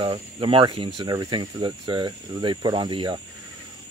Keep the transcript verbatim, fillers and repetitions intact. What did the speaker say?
Uh, the markings and everything that uh, they put on the uh,